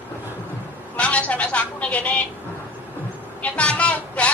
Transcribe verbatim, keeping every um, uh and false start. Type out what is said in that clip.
Mang S M S aku ning kene. Ngetano.